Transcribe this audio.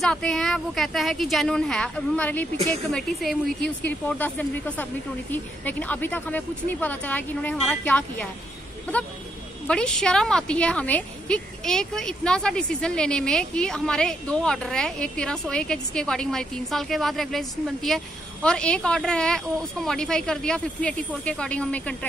आते हैं, वो कहता है कि जेन्युइन है। अब हमारे लिए पीछे एक कमेटी फ्रेम हुई थी, उसकी रिपोर्ट 10 जनवरी को सबमिट होनी थी, लेकिन अभी तक हमें कुछ नहीं पता चला कि इन्होंने हमारा क्या किया है। मतलब बड़ी शर्म आती है हमें कि एक इतना सा डिसीजन लेने में कि हमारे दो ऑर्डर है, एक 1301 है जिसके अकॉर्डिंग हमारी 3 साल के बाद रेगुलाइजेशन बनती है, और एक ऑर्डर है वो उसको मॉडिफाई कर दिया 1584 के अकॉर्डिंग हमें।